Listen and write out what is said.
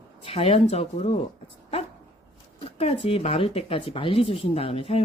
자연적으로 딱 끝까지 마를 때까지 말려주신 다음에 사용.